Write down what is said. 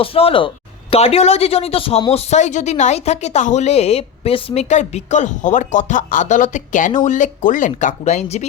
প্রশ্ন হলো, কার্ডিওলজি জনিত সমস্যাই যদি নাই থাকে তাহলে পেসমেকার বিকল হওয়ার কথা আদালতে কেন উল্লেখ করলেন কাকুর আইনজীবী?